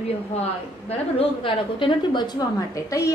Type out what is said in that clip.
હોય, બરાબર, રોગકારકો, તેનાથી બચવા માટે તૈયાર.